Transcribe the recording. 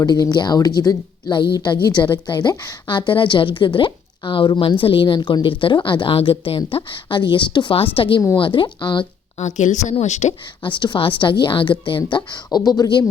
ನೋಡಿ, ನಿಮಗೆ ಆ ಹುಡುಗಿದು ಲೈಟಾಗಿ ಜರುಗ್ತಾ ಇದೆ. ಆ ಥರ ಜರುಗಿದ್ರೆ ಅವ್ರ ಮನಸ್ಸಲ್ಲಿ ಏನು ಅಂದ್ಕೊಂಡಿರ್ತಾರೋ ಅದು ಆಗುತ್ತೆ ಅಂತ. ಅದು ಎಷ್ಟು ಫಾಸ್ಟಾಗಿ ಮೂವ್ ಆದರೆ ಆ ಕೆಲಸನೂ ಅಷ್ಟೇ ಅಷ್ಟು ಫಾಸ್ಟಾಗಿ ಆಗುತ್ತೆ ಅಂತ. ಒಬ್ಬೊಬ್ರಿಗೆ.